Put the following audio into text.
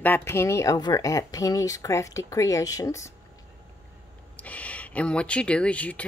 By Penny over at Penny's Crafty Creations. And what you do is you